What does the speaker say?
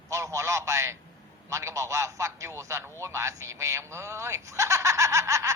พอหัวเราะไป มันก็บอกว่า fuck you สันโอ้ยหมาสีแมวเอ้ย